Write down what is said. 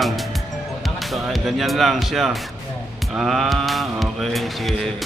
So, ay, ganyan lang siya. Ah, okay. Sige.